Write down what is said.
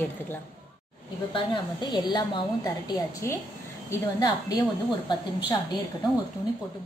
எடுத்துக்கலாம். இப்போ பாருங்கள், நம்ம வந்து எல்லா மாவும் திரட்டியாச்சு. இது வந்து அப்படியே வந்து ஒரு 10 நிமிஷம் அப்படியே இருக்கட்டும். ஒரு துணி போட்டு.